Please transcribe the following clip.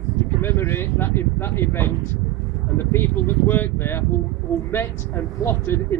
To commemorate that event and the people that worked there who met and plotted in.